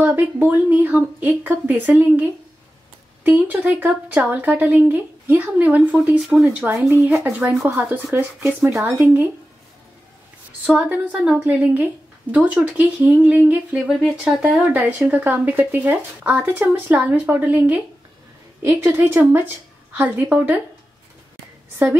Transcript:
तो अब एक बोल में हम 1 कप बेसन लेंगे, 3/4 कप चावल का आटा लेंगे। ये हमने 1/4 टीस्पून अजवाइन ली है, अजवाइन को हाथों से क्रश करके इसमें डाल देंगे। स्वाद अनुसार नमक ले लेंगे, 2 चुटकी हींग लेंगे, फ्लेवर भी अच्छा आता है और डाइजेशन का काम भी करती है। आधा चम्मच लाल मिर्च पाउडर लेंगे, 1/4 चम्मच हल्दी पाउडर। सभी